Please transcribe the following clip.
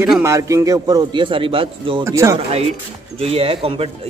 ना मार्किंग के ऊपर होती है सारी बात जो होती है। और हाइट जो ये है कॉम्पैक्ट।